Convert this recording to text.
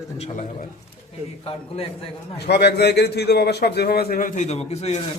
কোন শালায় আবার? সব এক জায়গায় থুই দেবো, আবার সব যেভাবে আছে সেভাবে থুই দেবো, কিছু ইয়ে নেই।